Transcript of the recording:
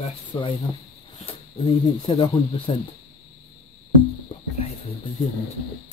Best flavour. And even it said 100% flavouring, but it isn't.